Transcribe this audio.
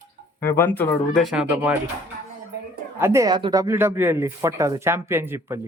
ಬಂತು ನೋಡು ಉದೇಶನದ ಮಾಡಿ. ಅದೇ ಅದು WW ಅಲ್ಲಿ ಕೊಟ್ಟದ್ದು ಚಾಂಪಿಯನ್ಶಿಪ್ ಅಲ್ಲಿ.